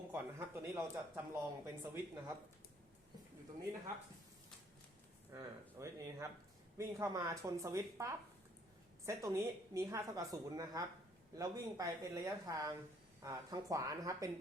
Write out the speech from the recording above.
ก่อนนะครับ ตัวนี้เราจะจำลองเป็นสวิตช์นะครับ อยู่ตรงนี้นะครับ สวิตช์นี้นะครับ วิ่งเข้ามาชนสวิตช์ปั๊บ เซตตรงนี้มีค่าเท่ากับ0นะครับ แล้ววิ่งไปเป็นระยะทางทางขวานะครับ เป็น